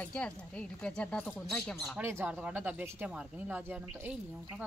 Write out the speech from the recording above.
क्या 1000 रुपया ज्यादा तो कोन क्या मारा। अरे 1000 तो काटा दबे क्या मार के नहीं ला जाए तो ए लियो काका।